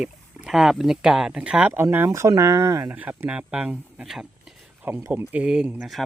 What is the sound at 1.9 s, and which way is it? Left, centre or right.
Speech, right.